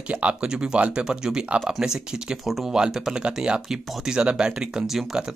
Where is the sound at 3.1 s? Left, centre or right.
Centre.